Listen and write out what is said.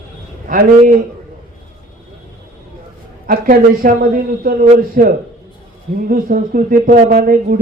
आणि अख्ख्या देशामध्ये नूतन वर्ष हिंदू संस्कृतीप्रमाणे गुढी.